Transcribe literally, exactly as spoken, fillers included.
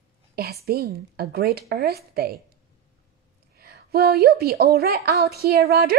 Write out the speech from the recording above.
It has been a great Earth Day. Will you be all right out here, Roger?